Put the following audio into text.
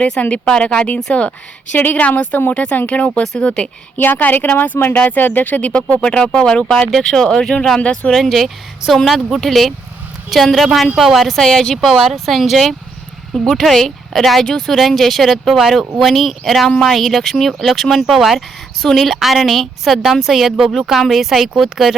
संदीप पारख आदींसह शिर्डी ग्रामस्थ मोठ्या संख्येने उपस्थित होते. या कार्यक्रमास मंडळाचे अध्यक्ष दीपक पोपटराव पवार, उपाध्यक्ष अर्जुन रामदास सुरंजे, सोमनाथ गुठले, चंद्रभान पवार, सयाजी पवार, संजय गुठळे, राजू सुरंजे, शरद पवार, वनी राम माळी, लक्ष्मण पवार, सुनील आरणे, सद्दाम सय्यद, बबलू कांबळे, साई कोतकर.